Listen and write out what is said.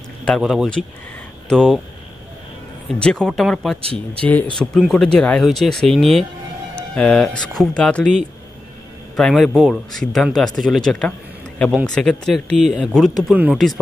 তার কথা বলছি। তো যে খবরটা আমরা পাচ্ছি যে সুপ্রিম কোর্টের যে রায় হয়েছে সেই নিয়ে খুব তাড়াতাড়ি প্রাইমারি বোর্ড সিদ্ধান্ত আসতে চলেছে একটা, এবং সেক্ষেত্রে একটি গুরুত্বপূর্ণ নোটিশ।